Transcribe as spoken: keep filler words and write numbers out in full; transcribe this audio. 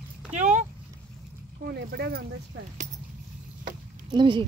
क्यों? कौन है? बढ़िया जांदा इस पे। लम्बी सी।